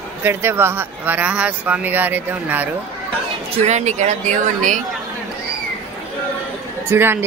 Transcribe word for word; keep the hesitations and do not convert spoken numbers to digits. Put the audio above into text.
ఇక్కడైతే వహ- వరాహ స్వామి గారు అయితే ఉన్నారు. చూడండి ఇక్కడ దేవుణ్ణి చూడండి.